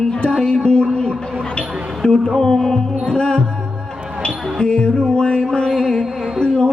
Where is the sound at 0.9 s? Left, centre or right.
Left.